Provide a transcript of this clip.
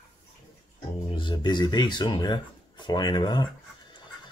Oh, there's a busy bee somewhere flying about.